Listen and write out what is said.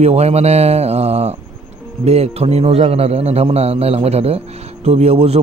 बेवहाय माने बे एक्टरनि न' जागोन आरो, नोंथांमोना नायलांबाय थादो। थ' बेयावबो।